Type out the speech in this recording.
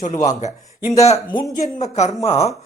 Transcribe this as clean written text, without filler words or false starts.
சொல்லுவாங்க. இந்த முன்ஜென்ம கர்மா